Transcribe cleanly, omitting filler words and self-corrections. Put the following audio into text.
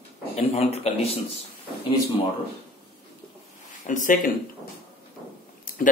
environmental conditions in his model. And second, the